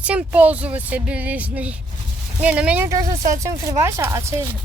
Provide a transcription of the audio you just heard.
Цим пользуватися білизной. Не, ну мені кажется, цим вкривайся, а це.